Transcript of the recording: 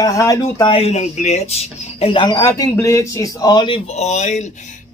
Halo tayo ng bleach. And ang ating bleach is olive oil.